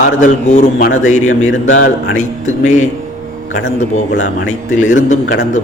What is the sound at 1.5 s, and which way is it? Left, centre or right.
Speech, left.